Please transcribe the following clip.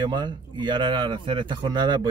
Mal y ahora al hacer esta jornada pues.